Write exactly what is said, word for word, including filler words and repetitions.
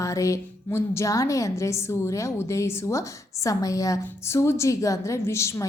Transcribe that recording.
ಮುಂಜಾನೆ ಅಂದರೆ ಸೂರ್ಯ ಉದಯಿಸುವ ಸಮಯ. ಸೂಜಿಗ ಅಂದರೆ ವಿಸ್ಮಯ.